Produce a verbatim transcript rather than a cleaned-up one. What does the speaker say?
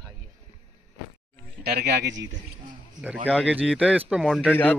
डर के आगे जीत है। डर के आगे जीत है। इस पे माउंटेन ड्यू।